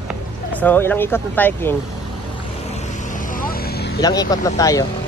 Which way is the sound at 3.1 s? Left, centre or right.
Left.